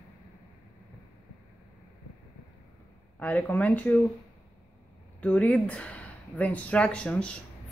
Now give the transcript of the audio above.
I recommend you to read the instructions.